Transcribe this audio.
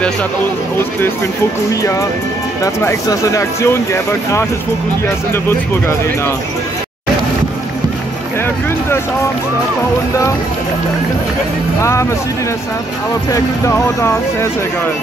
Der Stadt ausgelöst für den Vokuhila. Da hat es mal extra so eine Aktion gegeben, gratis Vokuhilas in der Würzburg Arena. Herr Günther ist auch am Start da unten. Ah, man sieht ihn jetzt nicht, aber Per Günther auch da, sehr, sehr geil.